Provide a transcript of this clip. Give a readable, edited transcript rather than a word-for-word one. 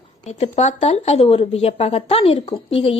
நினைத்து பார்த்தால் அது ஒரு வியப்பாகத்தான் இருக்கும். மிக.